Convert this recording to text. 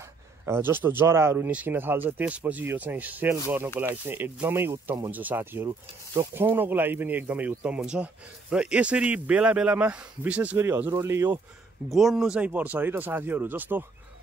जस्तो जराहरू निस्किन थाल्छ, त्यसपछि यो चाहिँ सेल गर्नको लागि चाहिँ एकदमै उत्तम हुन्छ साथीहरू, र खुवाउनको लागि पनि एकदमै उत्तम हुन्छ। र यसरी बेला बेलामा विशेष गरी हजुरहरूले यो गोड्नु चाहिँ पर्छ है त साथीहरू। जस्तो।